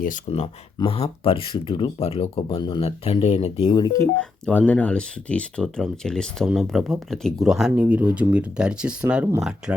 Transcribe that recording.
చేసుకుందాం. మహాపరిశుద్ధుడు, పరలోక బంధున్న తండ్రి అయిన దేవునికి వందనాలు, స్తుతి, స్తోత్రం చెల్లిస్తున్నాం ప్రభా. ప్రతి గృహాన్ని ఈరోజు మీరు దర్శిస్తున్నారు, మాట్లాడు.